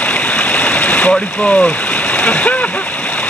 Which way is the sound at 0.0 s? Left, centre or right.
Left.